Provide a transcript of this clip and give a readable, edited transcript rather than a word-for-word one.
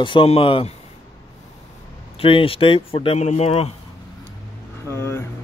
Some 3-inch tape for demo tomorrow.